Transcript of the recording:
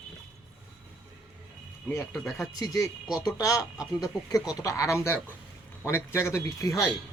আমি একটা দেখাচ্ছি যে কতটা আপনাদের পক্ষে কতটা আরামদায়ক। অনেক জায়গাতে বিক্রি হয়।